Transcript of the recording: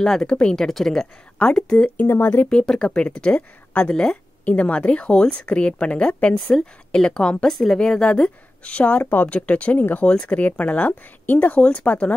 அதுக்கு பெயிண்ட் அடிச்சிடுங்க. அடுத்து இந்த மாதிரி பேப்பர் கப் எடுத்துட்டு அதில் இந்த மாதிரி ஹோல்ஸ் கிரியேட் பண்ணுங்க. பென்சில் இல்லை காம்பஸ் இல்லை வேறு ஏதாவது ஷார்ப் ஆப்ஜெக்ட் வச்சு நீங்கள் ஹோல்ஸ் கிரியேட் பண்ணலாம். இந்த ஹோல்ஸ் பார்த்தோன்னா